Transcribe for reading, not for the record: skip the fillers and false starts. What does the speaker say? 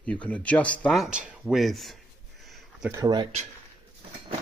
You can adjust that with the correct